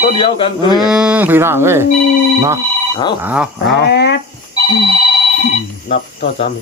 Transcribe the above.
ตัวเดียวกันตัวนี้ พี่น้องเอ้ยเนาะ เอา เอาเอา 8 นับต่อสาม